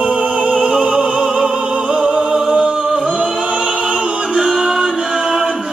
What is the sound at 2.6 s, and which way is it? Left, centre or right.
Singing, right.